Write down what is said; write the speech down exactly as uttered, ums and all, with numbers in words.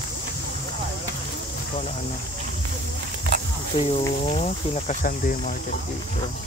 Kung ano-ano. Ito yung pinaka Sunday market dito.